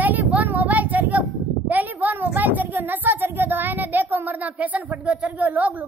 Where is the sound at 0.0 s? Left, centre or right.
Right.